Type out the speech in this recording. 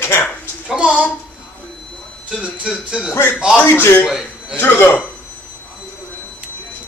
Count. Come on. To the Quit preaching to the.